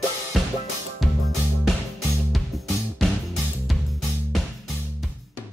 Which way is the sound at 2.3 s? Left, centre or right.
Centre.